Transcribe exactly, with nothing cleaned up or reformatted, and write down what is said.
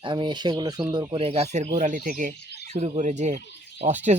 আমি সেগুলো সুন্দর করে গাছের গোড়ালি থেকে শুরু করে যে অস্ট্রেস।